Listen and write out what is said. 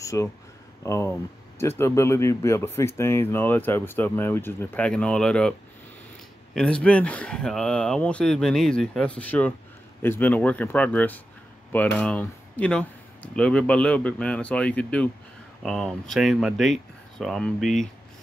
So just the ability to be able to fix things and all that type of stuff, man. We just been packing all that up. And it's been, I won't say it's been easy, that's for sure. It's been a work in progress. But, you know, a little bit by little bit, man, that's all you could do. Change my date. So I'm going to be